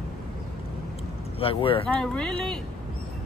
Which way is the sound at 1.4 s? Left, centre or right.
Centre.